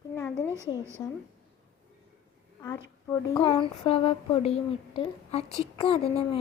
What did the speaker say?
പിന്നെ അതിന് ശേഷം അരിപ്പൊടി, കോൺഫ്ലവർ പൊടിയും ഇട്ട് ആ ചിക്കൻ അതിന്റെ.